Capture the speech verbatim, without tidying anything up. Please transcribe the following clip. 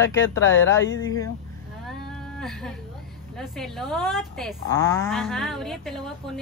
¿Qué traerá ahí? Dije yo. Ah, los elotes. Ah. Ajá, ahorita lo voy a poner.